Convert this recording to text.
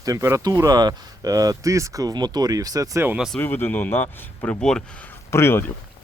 Температура, тиск в моторі, і все це у нас виведено на прибор приладів.